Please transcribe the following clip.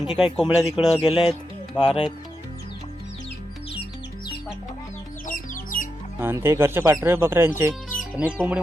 आणखी काही कोंबड्या तिकडं गेल्या आहेत, बाहेर आहेत. आणि ते घरचे पाटरे बकऱ्यांचे. आणि एक कोंबडी.